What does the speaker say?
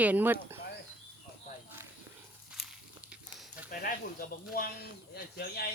นหมด ไปไล่ผุ่นกับบักม่วงเสียวใหญ่